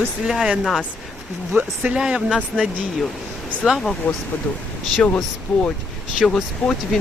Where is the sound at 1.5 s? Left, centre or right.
Right.